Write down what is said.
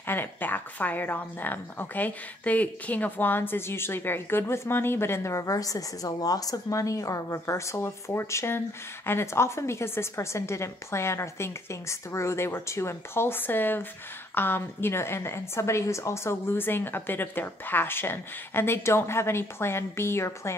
and it backfired on them, okay? The King of Wands is usually very good with money, but in the reverse, this is a loss of money or a reversal of fortune. And it's often because this person didn't plan or think things through. They were too impulsive, and somebody who's also losing a bit of their passion, and they don't have any plan B or plan